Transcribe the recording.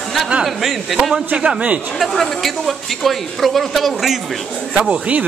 Naturalmente. Como antigamente. Naturalmente, ficou aí. Provaram, estava horrível. Estava horrível?